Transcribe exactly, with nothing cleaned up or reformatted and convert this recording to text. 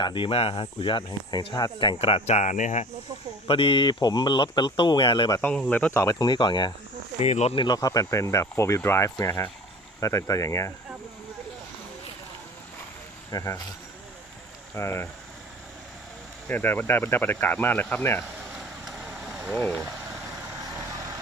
าศดีมากฮะอุทยานแห่งแห่งชาติแก่งกระจานเนี่ยฮะ พอดีผมมันรถเป็นรถตู้ไงเลยแบบต้องเลยต้องจอดไปตรงนี้ก่อนไง นี่รถนี่รถเขาเป็นเป็นแบบ four wheel drive ไงฮะแล้วแต่แต่อย่างเงี้ย นะฮะ เออ เนี่ยได้ได้ได้บรรยากาศมากเลยครับเนี่ย โอ้